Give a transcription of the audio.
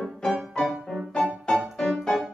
(no speech)